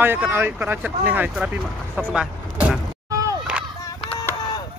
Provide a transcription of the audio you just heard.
គាត់ឲ្យចិត្តនេះហើយគាត់ឲ្យពីសុខសប្បាយណា។